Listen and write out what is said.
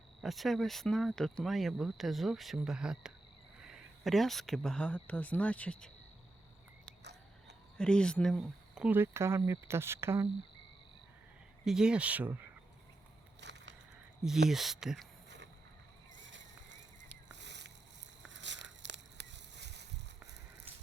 А це весна, тут має бути зовсім багато. Рязки багато, значить, різним куликам і пташкам є що їсти.